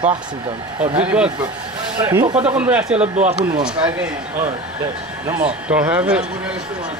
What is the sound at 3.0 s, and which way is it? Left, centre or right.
Speech, right.